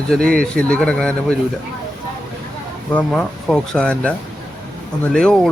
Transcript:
വെച്ചാൽ ഏഷ്യയിൽ കിടക്കണ തന്നെ വരില്ല. അപ്പോൾ നമ്മൾ ഫോക്സ്വാഗന്റെ ഒന്നല്ലേ.